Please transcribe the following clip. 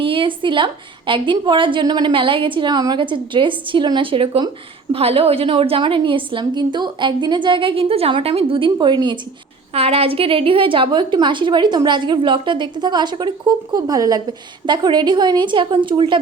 নিয়ে এসেছিলাম একদিন পরার জন্য, মানে মেলায় গেছিলাম, আমার কাছে ড্রেস ছিল না সেরকম ভালো, ওই জন্য ওর জামাটা নিয়ে এসেছিলাম। কিন্তু একদিনের জায়গায় কিন্তু জামাটা আমি দুদিন পরে নিয়েছি। আর আজকে রেডি হয়ে যাবো একটু মাসির বাড়ি। তোমরা আজকের ব্লগটা দেখতে থাকো, আশা করি খুব খুব ভালো লাগবে। দেখো রেডি হয়ে নিয়েছি, এখন চুলটা।